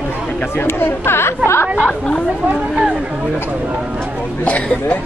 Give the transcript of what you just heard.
Explicaciones.